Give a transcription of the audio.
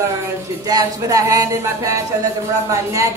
Learn to dance with a hand in my pants and let them rub my neck.